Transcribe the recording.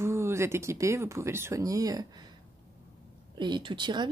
Vous êtes équipé, vous pouvez le soigner et tout ira bien.